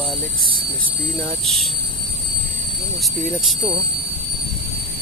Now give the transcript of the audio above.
Alex, may spinach. Oh, spinach to. Oh.